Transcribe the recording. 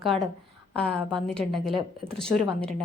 പാലക്കാട് വന്നിട്ടുണ്ടെങ്കിൽ, തൃശ്ശൂർ വന്നിട്ടുണ്ടെങ്കിൽ.